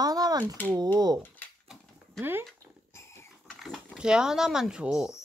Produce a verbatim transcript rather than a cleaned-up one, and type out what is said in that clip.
하나만 줘. 응? 쟤 하나만 줘.